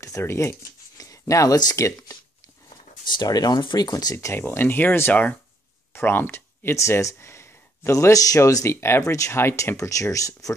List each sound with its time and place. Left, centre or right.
0.0 s speech: left
0.9 s speech: left
3.1 s speech: left
4.3 s speech: left